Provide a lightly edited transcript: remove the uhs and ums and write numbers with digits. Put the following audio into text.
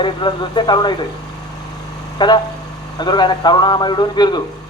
దరిద్రులను చూస్తే కరుణ అవుతుంది కదా. అందులో ఆయన కరుణామయుడు అని బిరుదు.